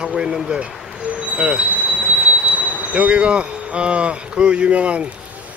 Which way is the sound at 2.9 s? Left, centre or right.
Right.